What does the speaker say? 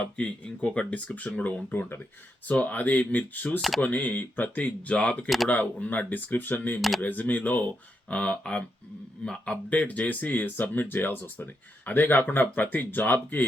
జాబ్కి ఇంకొక డిస్క్రిప్షన్ కూడా ఉంటూ ఉంటుంది. సో అది మీరు చూసుకొని ప్రతి జాబ్కి కూడా ఉన్న డిస్క్రిప్షన్ని మీ రెజ్యూమేలో అప్డేట్ చేసి సబ్మిట్ చేయాల్సి వస్తుంది. అదే కాకుండా ప్రతి జాబ్కి